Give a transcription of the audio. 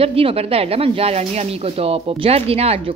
Giardino per dare da mangiare al mio amico topo. Giardinaggio.